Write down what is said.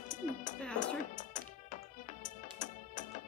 You bastard.